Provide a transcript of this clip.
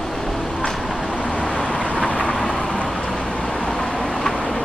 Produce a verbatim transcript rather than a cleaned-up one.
(no speech)